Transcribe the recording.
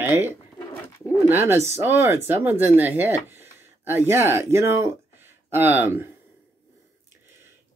Right? Ooh, Nine of Swords. Someone's in the head. Yeah, you know,